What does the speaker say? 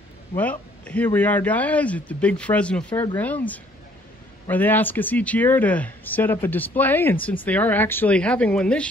Well, here we are, guys, at the big Fresno Fairgrounds, where they ask us each year to set up a display, and since they are actually having one this